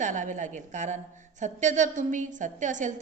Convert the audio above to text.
चालावे लागेल, कारण सत्य जर तुम्ही सत्य असेल.